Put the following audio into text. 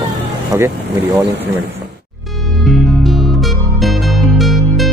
Okay, meet you all in cinematic shot.